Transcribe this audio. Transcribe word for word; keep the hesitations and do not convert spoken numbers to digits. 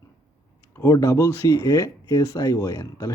O double C A S I O N. তাহলে।